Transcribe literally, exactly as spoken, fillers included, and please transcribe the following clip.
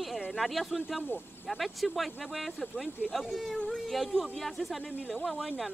Nadeɛ so ntam hɔ. Yɛabɛkye boys bɛbɛyɛ sɛ twenty agu. Yɛagye obiara six hundred million. Wɔn a wɔanya no.